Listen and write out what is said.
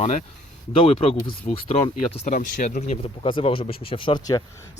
Doły progów z dwóch stron i ja to staram się, drugi nie będę pokazywał, żebyśmy się w szorcie.